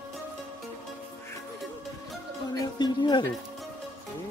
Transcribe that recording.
What the hell are you doing?